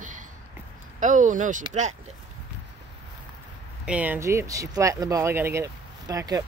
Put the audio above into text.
Oh, no, she flattened it. And she flattened the ball. I got to get it back up.